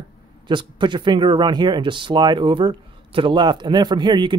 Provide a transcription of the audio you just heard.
Just put your finger around here and just slide over to the left. And then from here, you can